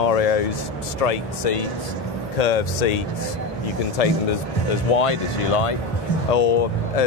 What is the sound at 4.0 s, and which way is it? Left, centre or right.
Speech, left.